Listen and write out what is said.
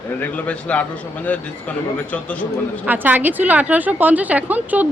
Regular price ছিল 1850, discount পড়বে 1450। আচ্ছা, আগে ছিল 1850, এখন।